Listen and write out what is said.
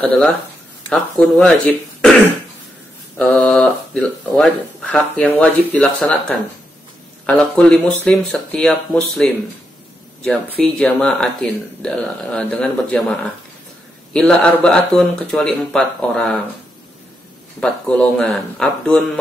Adalah hakun wajib, hak yang wajib dilaksanakan ala kulli muslim, setiap muslim, fi jama'atin, dengan berjamaah, illa arba'atun, kecuali empat orang, empat golongan. Abdun.